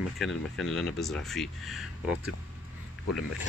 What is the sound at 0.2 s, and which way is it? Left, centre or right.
Speech, centre.